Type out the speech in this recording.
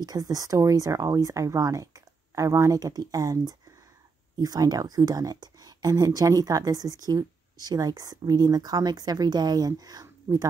Because the stories are always ironic. Ironic at the end, you find out who done it. And then Jenny thought this was cute. She likes reading the comics every day, and we thought